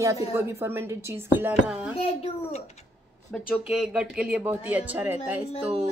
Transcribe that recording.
या फिर कोई भी फर्मेंटेड चीज़ खिलाना बच्चों के गट के लिए बहुत ही अच्छा रहता है। तो।